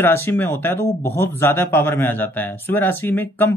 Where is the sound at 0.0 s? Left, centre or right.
Centre.